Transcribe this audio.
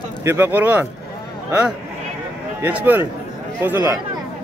Tepaqo'rg'on. Ha? Nechi pul? Qo'zilar.